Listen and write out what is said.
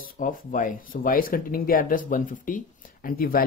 Of y. So y is containing the address 150 and the value.